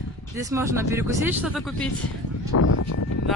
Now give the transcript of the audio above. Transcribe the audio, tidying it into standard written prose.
Здесь можно перекусить, что-то купить. Да.